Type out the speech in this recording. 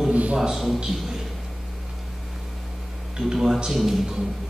阮我所求的，拄拄仔证明讲。